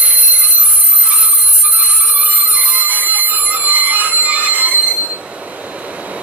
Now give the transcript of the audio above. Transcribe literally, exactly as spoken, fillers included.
(no speech)